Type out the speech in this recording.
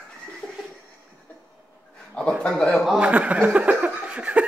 아바타인가요? 아.